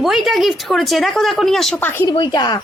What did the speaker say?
বইটা গিফট করেছে। দেখো দেখো, নিয়ে আসো পাখির বইটা।